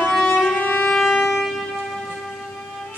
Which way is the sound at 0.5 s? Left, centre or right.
Left.